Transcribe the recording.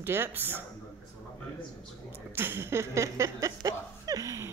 Dips.